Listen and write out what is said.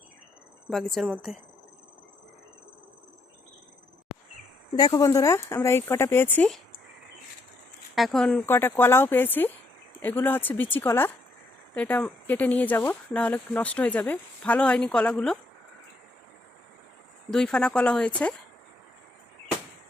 বাগিচার মধ্যে। দেখো বন্ধুরা, আমরা এই কটা পেয়েছি, এখন কটা কলাও পেয়েছি। এগুলো হচ্ছে বিচি কলা, তো এটা কেটে নিয়ে যাব, না হলে নষ্ট হয়ে যাবে। ভালো হয়নি কলাগুলো, দুই ফানা কলা হয়েছে।